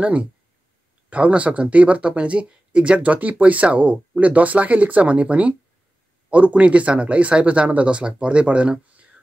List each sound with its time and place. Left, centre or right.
0.0 s speech: right